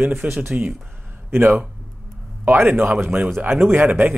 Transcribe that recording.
Beneficial to you. You know, oh, I didn't know how much money was. I knew we had a bank